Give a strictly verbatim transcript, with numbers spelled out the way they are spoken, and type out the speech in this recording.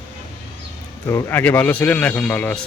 তো আগে ভালো ছিলেন না এখন ভালো আছেন?